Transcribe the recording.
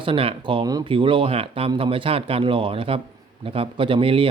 กษณะของผิวโลหะตามธรรมชาติการหล่อนะครับก็จะไม่เรียบ